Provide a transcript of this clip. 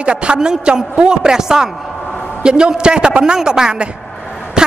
កឋិននឹងចំពោះព្រះសង្ឃ។ ញាតិញោមចេះតែប៉ុណ្ណឹងក៏បានដែរ។ ថា